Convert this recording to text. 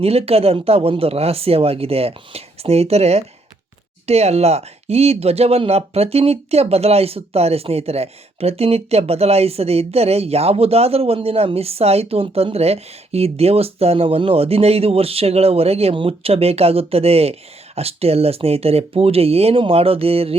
ನಿಲುಕದಂಥ ಒಂದು ರಹಸ್ಯವಾಗಿದೆ ಸ್ನೇಹಿತರೆ. ಅಷ್ಟೇ ಅಲ್ಲ, ಈ ಧ್ವಜವನ್ನು ಪ್ರತಿನಿತ್ಯ ಬದಲಾಯಿಸುತ್ತಾರೆ ಸ್ನೇಹಿತರೆ. ಪ್ರತಿನಿತ್ಯ ಬದಲಾಯಿಸದೇ ಇದ್ದರೆ ಯಾವುದಾದರೂ ಒಂದಿನ ಮಿಸ್ ಆಯಿತು ಅಂತಂದರೆ ಈ ದೇವಸ್ಥಾನವನ್ನು 15 ವರ್ಷಗಳವರೆಗೆ ಮುಚ್ಚಬೇಕಾಗುತ್ತದೆ. ಅಷ್ಟೇ ಅಲ್ಲ ಸ್ನೇಹಿತರೆ, ಪೂಜೆ ಏನು ಮಾಡೋದೇ.